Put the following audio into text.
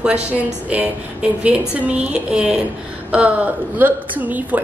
Questions and vent to me and look to me for